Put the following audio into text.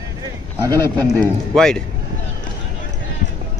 அகலப்பந்து. Wide.